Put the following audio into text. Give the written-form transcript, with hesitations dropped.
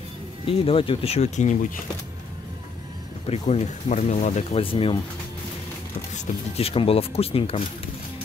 И давайте вот еще какие-нибудь прикольных мармеладок возьмем, чтобы детишкам было вкусненько.